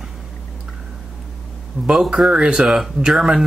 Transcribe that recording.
Boker is a German